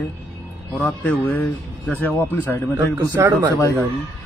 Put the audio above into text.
और आते हुए जैसे वो अपनी साइड में थे, दूसरी तरफ से बाइक आई।